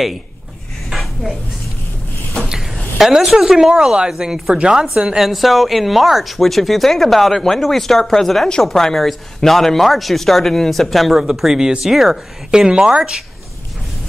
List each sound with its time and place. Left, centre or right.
0.8 s dishes: centre
3.0 s speech: centre
11.1 s speech: centre
12.4 s speech: centre